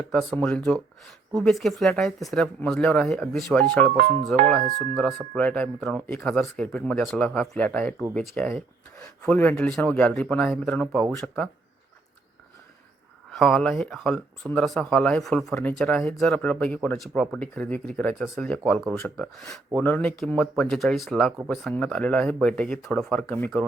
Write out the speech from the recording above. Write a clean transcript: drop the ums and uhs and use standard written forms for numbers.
शकता, समोरील जो 2 BHK flat आहे, तिसऱ्या मजल्यावर आहे. अगदी शिवाजी शाळेपासून जवळ आहे. सुंदर असा फ्लॅट आहे मित्रांनो. 1000 स्क्वेअर फीटमध्ये असलेला हा फ्लॅट आहे. 2 BHK आहे. फुल व्हेंटिलेशन व गॅलरी पण आहे मित्रांनो, पाहू शकता. हॉल आहे. हॉल सुंदर असा हॉल आहे. फुल फर्निचर आहे. जर आपल्यापैकी कोणाची प्रॉपर्टी खरेदी विक्री करायची असेल, या कॉल करू शकता. ओनरने किंमत 45 लाख रुपये सांगण्यात आलेला आहे. बैठकीत थोडंफार कमी करून.